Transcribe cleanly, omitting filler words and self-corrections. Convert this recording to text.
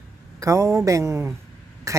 เขาแบ่งไข่